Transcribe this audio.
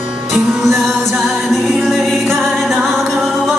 停留在你离开那个。